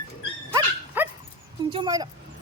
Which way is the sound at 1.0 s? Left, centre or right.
Centre.